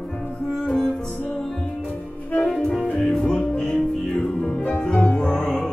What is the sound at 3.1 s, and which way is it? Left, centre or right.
Music, centre.